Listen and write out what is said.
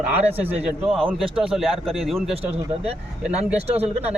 RSS agent, ಅವ್ನ guest ಹೌಸಲ್ಲಿ ಯಾರು ಕರೆಯೋದು, ಇವ್ನ ಗೆಸ್ಟ್ ಹೌಸ್ ಅಂತಂದೆ. ನನ್ನ ಗೆಸ್ಟ್ ಹೌಸಲ್ಲಿ ನಾನು.